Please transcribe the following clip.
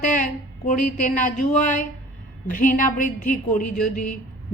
ত্যাগ করিতে না জুয়ায়, ঘৃণা বৃদ্ধি করি যদি।